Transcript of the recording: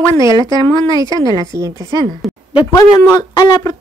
Bueno, ya lo estaremos analizando en la siguiente escena. Después vemos a la